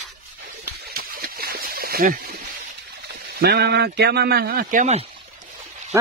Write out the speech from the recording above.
ꞋMá, ꞌmá, ꞌmá, kéo ꞌmá, ꞌmá, ꞌmá, kéo ꞌmá.